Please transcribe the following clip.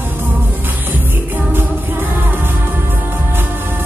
Fica louca.